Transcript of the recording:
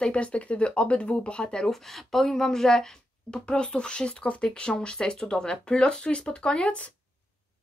Tej perspektywy obydwu bohaterów. Powiem Wam, że po prostu wszystko w tej książce jest cudowne. Plot twist pod koniec?